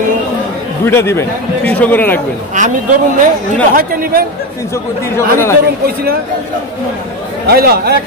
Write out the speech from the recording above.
দুইটা দিবেন, 300 করে রাখবেন। আমি ধরুন না হয়তো নিবেন। 300 করে আমি ধরুন কইছি না।